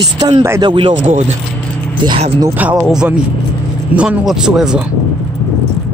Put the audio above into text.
Stand by the will of God. They have no power over me. None whatsoever.